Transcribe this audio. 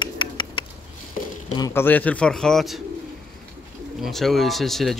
من قضية الفرخات ونسوي سلسلة.